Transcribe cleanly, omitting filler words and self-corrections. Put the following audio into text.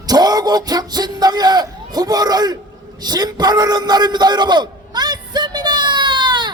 조국 혁신당의 후보를 심판하는 날입니다, 여러분. 맞습니다.